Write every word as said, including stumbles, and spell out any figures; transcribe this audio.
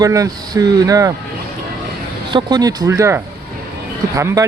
뉴발란스나 서코니 둘 다 그 반발.